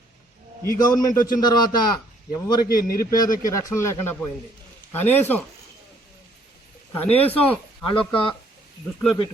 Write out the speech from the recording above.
ఈ గవర్నమెంట్ వచ్చిన తర్వాత ఎవరికి నిరుపేదకి రక్షణ లేకుండా పోయింది. కనీసం వాళ్ళొక్క దృష్టిలో పెట్టు.